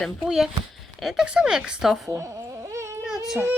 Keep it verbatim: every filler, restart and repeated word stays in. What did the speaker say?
Następuje, tak samo jak z tofu. No co?